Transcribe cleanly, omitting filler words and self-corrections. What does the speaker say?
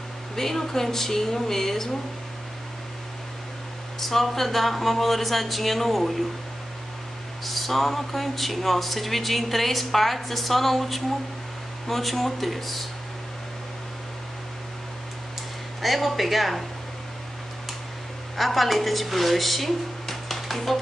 Bem no cantinho mesmo. Só pra dar uma valorizadinha no olho. Só no cantinho, ó. Se você dividir em três partes, é só no último terço. Aí eu vou pegar a paleta de blush e vou